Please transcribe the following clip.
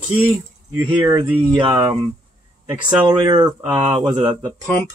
Key, you hear the accelerator, was it the pump?